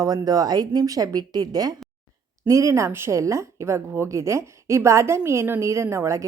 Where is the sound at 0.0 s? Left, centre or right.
Right.